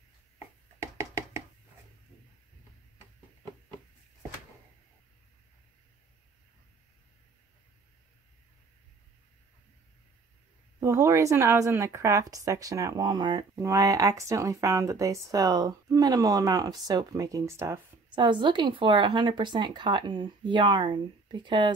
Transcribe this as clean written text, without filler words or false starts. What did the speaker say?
The whole reason I was in the craft section at Walmart and why I accidentally found that they sell a minimal amount of soap making stuff. So I was looking for 100% cotton yarn because